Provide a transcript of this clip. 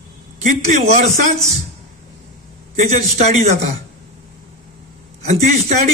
कितलीं वर्सांच तेजेर स्टडी जाता आनी ती स्टडी.